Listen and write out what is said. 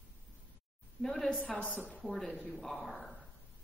Notice how supported you are.